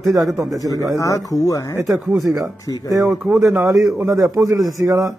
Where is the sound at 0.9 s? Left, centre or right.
Left.